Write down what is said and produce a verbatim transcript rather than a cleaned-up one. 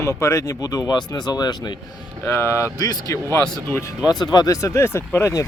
Передній буде у вас незалежний. Е, Диски у вас ідуть двадцять два десять десять, передні.